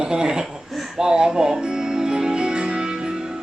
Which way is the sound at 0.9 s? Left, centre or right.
Centre.